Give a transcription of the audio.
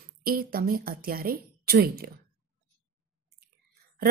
એ તમે અત્યારે જોઈ લો.